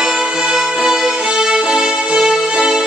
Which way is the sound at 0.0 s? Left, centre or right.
Centre.